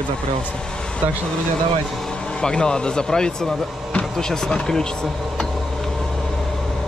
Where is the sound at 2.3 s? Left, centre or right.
Centre.